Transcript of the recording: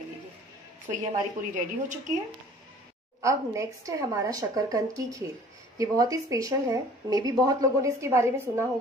तो ये हमारी पूरी रेडी हो चुकी है। अब नेक्स्ट है हमारा शकरकंद की खीर। ये बहुत ही स्पेशल है, मे बी बहुत लोगों ने इसके बारे में सुना होगा।